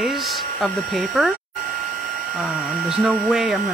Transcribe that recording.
of the paper. There's no way I'm going